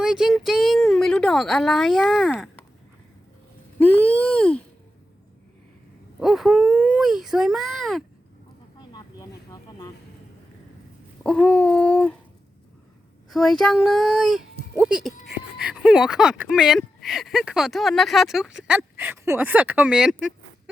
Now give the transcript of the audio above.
วยจริง ๆ ไม่รู้ดอกอะไรอ่ะ นี่ โอ้โหสวยมาก ค่อยนับเหรียญให้เขาก็นะ โอ้โห สวยจังเลย อุ้ย หัวของเขมรขอโทษนะคะทุกท่าน หัวสักเขมร